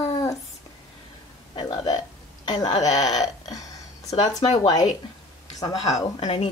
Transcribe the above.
I love it. I love it. So that's my white, because I'm a hoe and I need